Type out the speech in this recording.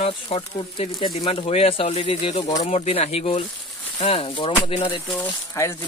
Short কুৰ্তিৰ এতিয়া demand হৈয়ে আছে অলৰেডি, যিহেতু গৰমৰ দিন আহি গ'ল। হা, গৰমৰ দিনত এইটো হাইয়েষ্ট।